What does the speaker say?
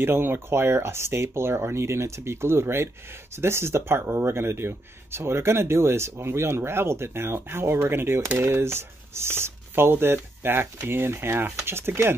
You don't require a stapler or needing it to be glued, right? So this is the part where we're going to do. So what we're going to do is when we unraveled it now what we're going to do is fold it back in half. Just again,